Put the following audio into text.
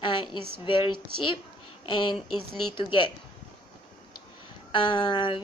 It's very cheap and easily to get.